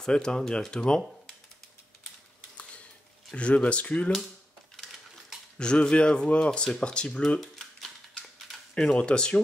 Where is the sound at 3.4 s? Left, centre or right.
Left.